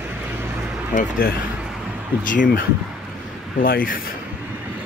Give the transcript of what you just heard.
Of the gym life.